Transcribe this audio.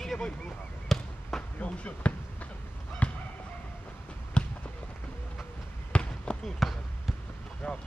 Bine, voi. Ușor. Tu. Bravo.